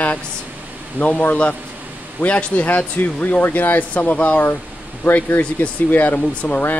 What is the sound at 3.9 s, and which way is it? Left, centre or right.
Speech, left.